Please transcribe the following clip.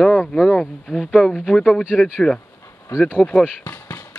Non, non, non, vous pouvez pas vous tirer dessus là. Vous êtes trop proche.